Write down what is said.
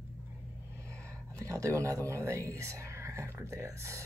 I think I'll do another one of these after this.